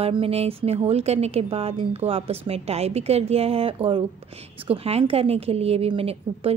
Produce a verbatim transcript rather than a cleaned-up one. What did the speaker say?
और मैंने इसमें होल करने के बाद इनको आपस में टाई भी कर दिया है और इसको हैंग करने के लिए भी मैंने ऊपर।